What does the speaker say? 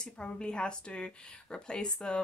He probably has to replace them.